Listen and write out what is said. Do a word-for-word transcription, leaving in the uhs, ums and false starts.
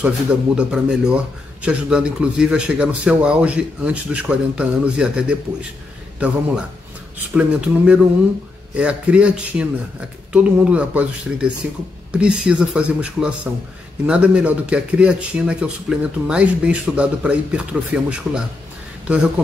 Sua vida muda para melhor, te ajudando inclusive a chegar no seu auge antes dos quarenta anos e até depois. Então vamos lá. Suplemento número um é a creatina. Todo mundo após os trinta e cinco precisa fazer musculação. E nada melhor do que a creatina, que é o suplemento mais bem estudado para hipertrofia muscular. Então eu recomendo